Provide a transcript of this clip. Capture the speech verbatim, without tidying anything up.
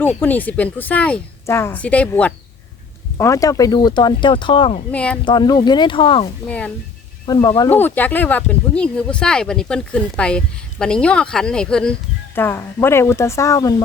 ลูกผู้นี้สิเป็นผู้ชาย จ้า สิได้บวช อ๋อเจ้าไปดูตอนเจ้าท้อง แมน ตอนลูกอยู่ในท้อง แมน เพิ่นบอกว่าลูก บ่รู้จักเลยว่าเป็นผู้หญิงหรือผู้ชายบัดนี้เพิ่นขึ้นไปบัดนี้ย่อขันให้เพิ่น จ้าบ่ได้อุลตราซาวด์มัน